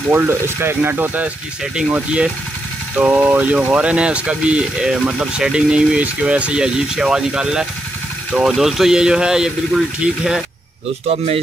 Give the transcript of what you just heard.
Bolt इसका एक नट होता है, इसकी सेटिंग होती है। तो जो हॉर्न है उसका भी मतलब सेटिंग नहीं हुई, इसकी वजह से ये अजीब सी आवाज़ निकाल रहा है। तो दोस्तों ये जो है ये बिल्कुल ठीक है। दोस्तों अब मैं।